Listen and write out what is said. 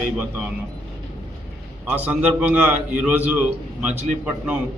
చేయబోతా ఉన్నాం. ఆ సందర్భంగా ఈరోజు మచిలీపట్నం.